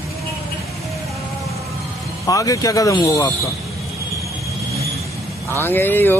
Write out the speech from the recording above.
आगे क्या कदम होगा आपका? आगे यही।